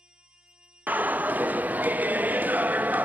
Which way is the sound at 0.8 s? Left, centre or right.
Right.